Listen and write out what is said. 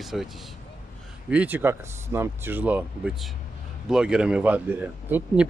Подписывайтесь. Видите, как нам тяжело быть блогерами в Адлере. Тут не